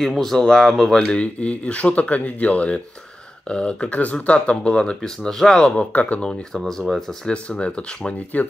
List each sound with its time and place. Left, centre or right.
0.2 s speech: centre
5.9 s speech: left
6.2 s speech: centre
7.2 s speech: centre